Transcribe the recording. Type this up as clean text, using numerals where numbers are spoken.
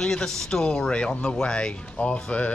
You the story on the way of